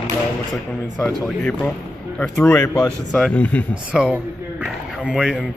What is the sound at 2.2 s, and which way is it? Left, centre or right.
A man's voice, centre.